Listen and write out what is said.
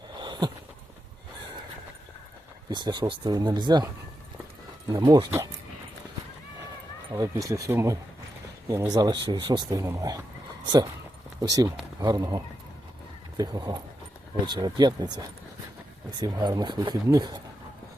Після шостої нельзя, не можна. Але після сьомої, ні, ну зараз ще й шостої немає. Все. Усім гарного, тихого вечора п'ятниці. Усім гарних вихідних.